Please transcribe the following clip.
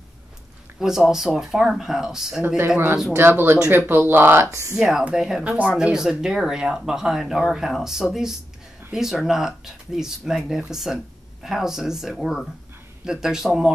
Was also a farmhouse. So they were on double and triple lots. Yeah, they had a farm. There was a dairy out behind our house. So these are not these magnificent houses that they're so